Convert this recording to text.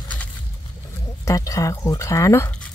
ตัดขาขูดขาเนาะ